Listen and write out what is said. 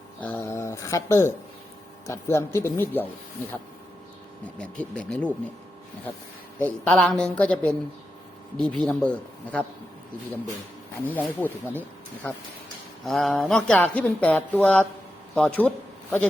คัตเตอร์ กัดเฟืองที่เป็นมีดเดี่ยวนี่ครับ เนี่ยแบบในรูปนี้นะครับ แต่อีกตารางหนึ่งก็จะเป็น DP number นะครับ DP number อันนี้ยังไม่พูดถึงวันนี้นะครับ นอกจากที่เป็น 8 ตัวต่อชุดก็จะ